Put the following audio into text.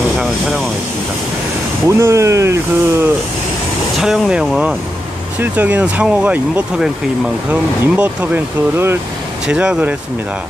영상을 촬영하겠습니다. 오늘 그 촬영 내용은 실적인 상호가 인버터뱅크인 만큼 인버터뱅크를 제작을 했습니다.